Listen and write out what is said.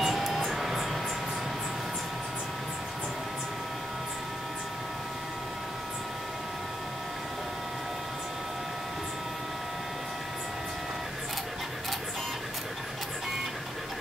(no speech)